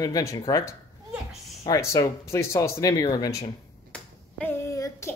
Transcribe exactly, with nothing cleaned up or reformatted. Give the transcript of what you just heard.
Invention, correct? Yes. All right, so please tell us the name of your invention. Okay.